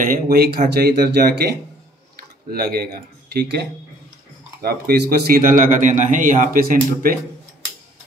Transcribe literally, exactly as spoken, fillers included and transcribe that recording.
है वही खांचा इधर जाके लगेगा, ठीक है। तो आपको इसको सीधा लगा देना है यहाँ पे सेंटर पे।